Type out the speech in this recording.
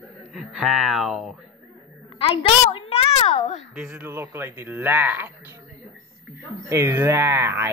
How? I don't know. This is look like the lack. A lack.